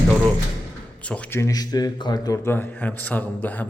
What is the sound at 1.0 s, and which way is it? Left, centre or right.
Speech, left.